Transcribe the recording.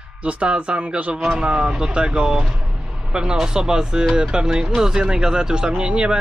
Została zaangażowana do tego pewna osoba z pewnej, no z jednej gazety, już tam nie